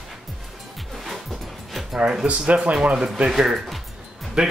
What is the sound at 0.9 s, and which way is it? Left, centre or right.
Dog, centre.